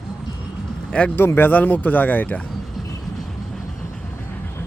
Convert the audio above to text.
একদম ভেজালমুক্ত জায়গা এটা।